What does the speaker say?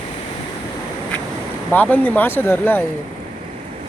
बाबांनी मासे धरले आहे.